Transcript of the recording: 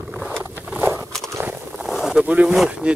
Это были вновь не